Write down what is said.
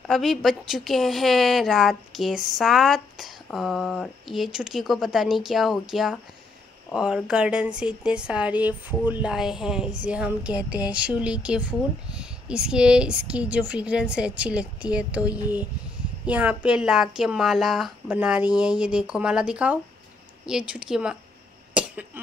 अभी बज चुके हैं रात के 7 और ये छुटकी को पता नहीं क्या हो गया। और गार्डन से इतने सारे फूल लाए हैं, इसे हम कहते हैं शिवली के फूल। इसकी जो फ्रेगरेंस है अच्छी लगती है, तो ये यहाँ पे ला के माला बना रही हैं। ये देखो माला दिखाओ, ये छुटकी।